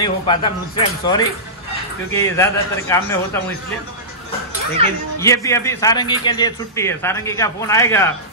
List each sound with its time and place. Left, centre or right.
0.0 s a man's voice: centre
5.2 s a man's voice: centre